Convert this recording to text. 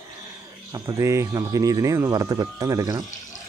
അപ്പോൾ ദേ നമുക്കിനി ഇതിനെ ഒന്ന് വറുത്ത് പെട്ടെന്ന് എടുക്കണം.